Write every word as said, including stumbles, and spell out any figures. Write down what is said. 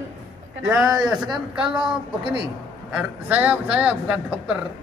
Ya, ya sekarang kalau begini, saya saya bukan dokter.